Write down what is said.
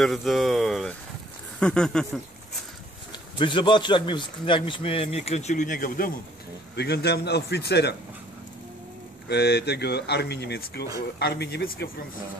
Pierdolę. Byś zobaczył, jak myśmy mnie kręcili u niego w domu. Wyglądałem na oficera tego armii niemiecką, francuskiej.